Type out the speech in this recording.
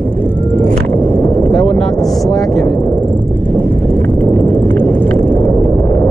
That would knock the slack in it.